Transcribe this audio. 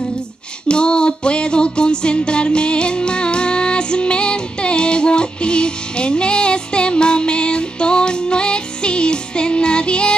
No puedo concentrarme en más, me entrego a ti. En este momento no existe nadie.